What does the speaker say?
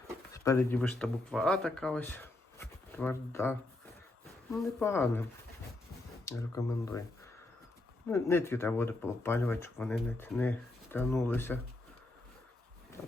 Спереді вишита буква А така ось тверда. Ну, непогано. Рекомендую. Ну, нитки треба буде попалювати, щоб вони не тягнулися. А